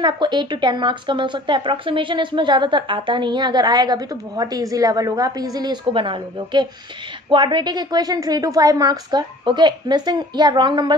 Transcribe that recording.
आपको 8 to 10 marks का मिल सकता है। अप्रॉक्सीमेशन इसमें ज़्यादातर आता नहीं है, अगर आएगा भी तो बहुत ईजी लेवल होगा, आप इजीली इसको बना लोगे। Okay, quadratic equation 3 to 5 marks का। ओके, मिसिंग या रॉन्ग नंबर।